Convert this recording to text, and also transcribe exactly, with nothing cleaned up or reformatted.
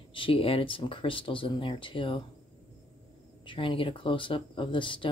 She added some crystals in there too. Trying to get a close-up of the stone.